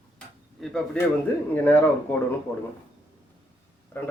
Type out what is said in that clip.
இப்போ அப்படியே வந்து இங்கே நேராக ஒரு கோடு ஒன்று போடுங்க.